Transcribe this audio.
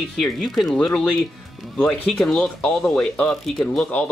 Here, you can literally, like, he can look all the way up. He can look all the